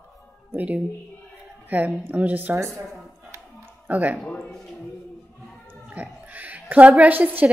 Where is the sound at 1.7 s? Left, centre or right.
Right.